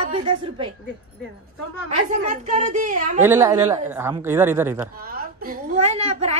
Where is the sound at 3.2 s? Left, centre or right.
Centre.